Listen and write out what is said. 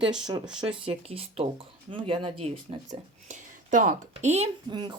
Щось, якийсь толк. Ну, я надіюсь на це. Так, і